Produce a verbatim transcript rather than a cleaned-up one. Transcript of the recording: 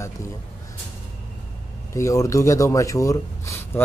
जाती हैं। ठीक है, उर्दू के दो मशहूर।